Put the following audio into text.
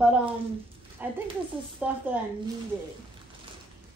But I think this is stuff that I needed.